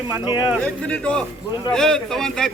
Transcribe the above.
माननीय एक मिनिट हो. ए चव्हाण साहेब.